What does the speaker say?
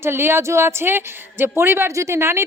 একটা লিয়াজু আছে যে পরিবার যদি না।